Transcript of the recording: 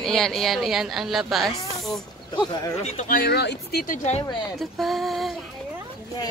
Ayan, ayan, ayan ang labas. Tito Cairo. It's Tito Jairen. Dubai.